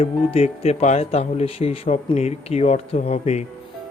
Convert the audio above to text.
লেবু দেখতে পায় তাহলে সেই স্বপ্নের কী অর্থ হবে?